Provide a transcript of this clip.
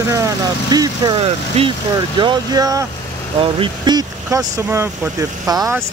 Buford, Georgia, a repeat customer for the past.